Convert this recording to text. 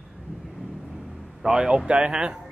Rồi ok ha.